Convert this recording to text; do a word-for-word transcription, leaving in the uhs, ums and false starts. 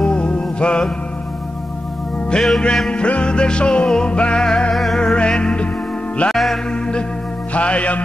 Pilgrim through this old barren land, I am.